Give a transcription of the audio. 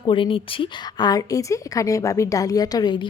করে নিচ্ছি। আর এই যে এখানে বাবির ডালিয়াটা রেডি।